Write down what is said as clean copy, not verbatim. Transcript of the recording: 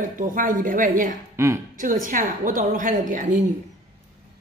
多还100块钱。这个钱我到时候还得给俺邻居。